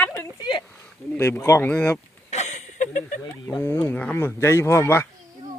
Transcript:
ถึงที่ เต็มกล้องเลยครับ โอ้งามอะใหญ่พร้อมวะ